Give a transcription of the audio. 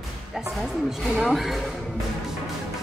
Das weiß ich nicht genau.